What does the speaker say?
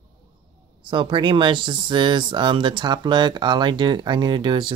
So pretty much this is the top look. All I need to do is just